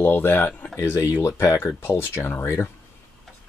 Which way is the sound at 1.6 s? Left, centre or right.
Left.